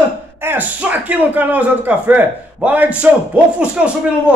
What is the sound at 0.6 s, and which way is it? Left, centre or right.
Speech, right.